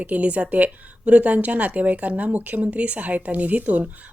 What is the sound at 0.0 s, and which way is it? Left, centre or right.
A woman's voice, right.